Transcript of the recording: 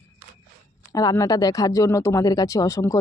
রান্নাটা দেখার জন্য তোমাদের কাছে অসংখ্য।